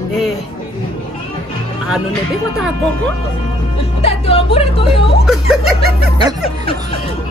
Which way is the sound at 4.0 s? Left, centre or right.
Centre.